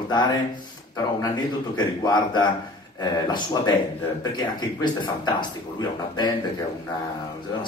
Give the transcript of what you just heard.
Ricordare però un aneddoto che riguarda la sua band, perché anche questo è fantastico. Lui ha una band che è una